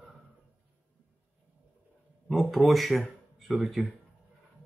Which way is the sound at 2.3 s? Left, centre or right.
Centre.